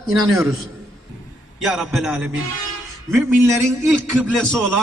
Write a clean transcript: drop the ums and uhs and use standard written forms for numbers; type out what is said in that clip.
inanıyoruz. Ya Rabbel Alemin, müminlerin ilk kıblesi olan